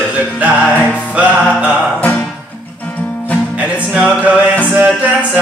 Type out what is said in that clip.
It looked like fun, and it's no coincidence.